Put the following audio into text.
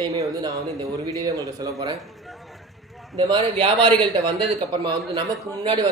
வந்து நான் வந்து இந்த ஒரு வீடியோவில் உங்களுக்கு சொல்ல போகிறேன். இந்த மாதிரி வியாபாரிகள்கிட்ட வந்ததுக்கு அப்புறமா வந்து நமக்கு முன்னாடி.